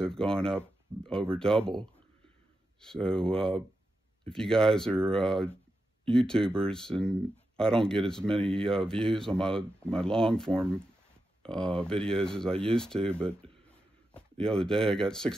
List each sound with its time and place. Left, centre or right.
0.0 s speech: centre
2.8 s speech: centre